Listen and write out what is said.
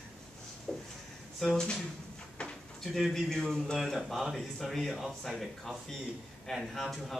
So today we will learn about the history of Cybex Coffee and how to